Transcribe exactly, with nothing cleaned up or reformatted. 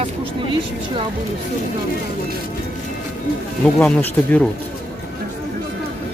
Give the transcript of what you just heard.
Роскошные вещи вчера были, все разобрали. Ну, главное, что берут.